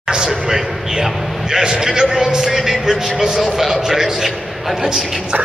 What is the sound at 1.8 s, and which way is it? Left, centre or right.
A man's voice, centre.